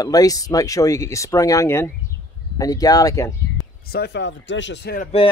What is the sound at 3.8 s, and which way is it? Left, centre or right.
Speech, left.